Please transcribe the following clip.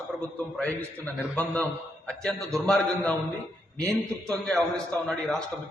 ప్రభుత్వం ప్రయోగిస్తున్న నిర్బంధం అత్యంత దుర్మార్గంగా ఉంది. నియంతృత్వంగా వ్యవహరిస్తా ఉన్నాడు ఈ రాష్ట్ర.